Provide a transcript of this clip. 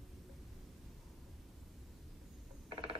(no speech)